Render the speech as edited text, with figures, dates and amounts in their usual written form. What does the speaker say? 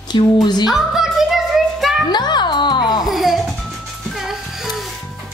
Chiusi. Ho un pochino svistato. No!